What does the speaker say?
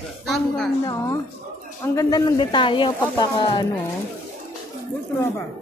Ang ganda, oh. Ang ganda ng detalye, oh, pagkaka, ano, oh.